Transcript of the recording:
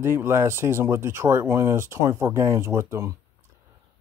Deep last season with Detroit, winning his 24 games with them.